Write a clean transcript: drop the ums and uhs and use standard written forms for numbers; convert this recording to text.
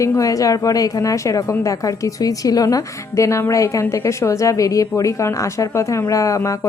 হয়ে যাওয়ার পরে এখানে আর সেরকম দেখার কিছুই ছিল না। দেন আমরা এখান থেকে সোজা বেরিয়ে পড়ি, কারণ আসার পথে আমরা মা